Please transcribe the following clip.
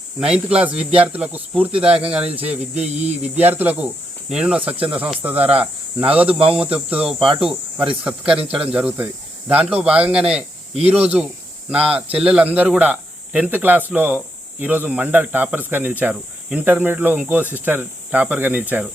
9th class విద్యార్థులకు స్ఫూర్తిదాయకంగా నిలిచే ఈ విద్యార్థులకు నేను నా స్వచ్ఛంద సంస్థ ద్వారా నగదు బహుమతితో పాటు వారికి సత్కరించడం జరుగుతుంది. దాంట్లో భాగంగానే ఈరోజు నా చెల్లెలందరూ కూడా 10th క్లాస్లో ఈరోజు మండల్ టాపర్స్గా నిలిచారు. ఇంటర్మీడియట్లో ఇంకో సిస్టర్ టాపర్గా నిలిచారు.